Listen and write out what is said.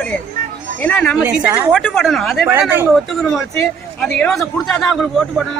ஏன்னா நம்ம சிந்திச்சு ஓட்டு போடணும். அதை விட நாங்க ஒத்துக்கணும் வச்சு அது இலவசம் கொடுத்தாதான் அவங்களுக்கு ஓட்டு போடணும்.